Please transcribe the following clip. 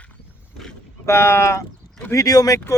বা video make.